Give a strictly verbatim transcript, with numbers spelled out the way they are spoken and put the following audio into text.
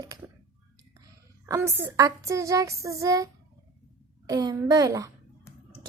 Ama siz aktaracak size böyle.